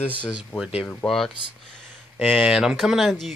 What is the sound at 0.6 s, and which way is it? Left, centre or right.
Speech, centre.